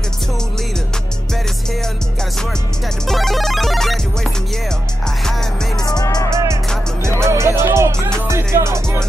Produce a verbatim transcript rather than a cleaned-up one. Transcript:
A two liter. Fat as hell, got a smart at the park, about to graduate from Yale. I high maintenance, compliment my nails. You know it ain't no going.